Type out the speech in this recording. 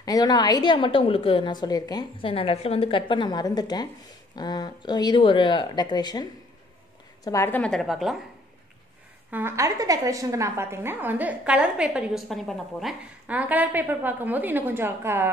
இதோட ஐடியா மட்டும் உங்களுக்கு நான் சொல்லியிருக்கேன். ஸோ நான் அந்த இடத்துல வந்து கட் பண்ண மறந்துட்டேன். ஸோ இது ஒரு டெக்கரேஷன். ஸோ அடுத்த மெத்தடை பார்க்கலாம். அடுத்த டெக்கரேஷனுக்கு நான் பார்த்தீங்கன்னா வந்து colour paper use பண்ணி பண்ண போகிறேன். கலர் பேப்பர் பார்க்கும்போது இன்னும் கொஞ்சம்